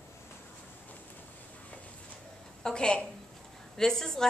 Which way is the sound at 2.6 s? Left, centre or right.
Centre.